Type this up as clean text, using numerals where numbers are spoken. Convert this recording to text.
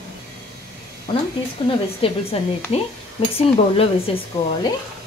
మనం తీసుకున్న వెజిటేబుల్స్ అన్నిటిని మిక్సింగ్ బౌల్లో వేసేసుకోవాలి.